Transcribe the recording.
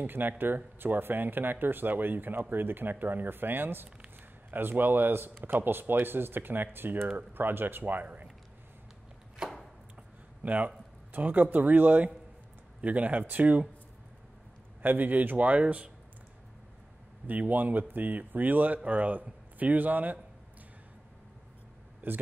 Connector to our fan connector, so that way you can upgrade the connector on your fans, as well as a couple splices to connect to your project's wiring. Now, to hook up the relay, you're going to have two heavy gauge wires. The one with the relay or a fuse on it is